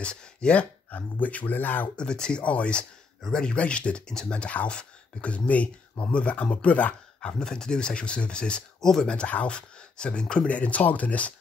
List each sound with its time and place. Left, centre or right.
0.0 s speech: left
2.0 s speech: centre
9.1 s speech: left